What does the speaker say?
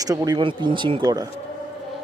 পরিমাণ পিঞ্চিং করা।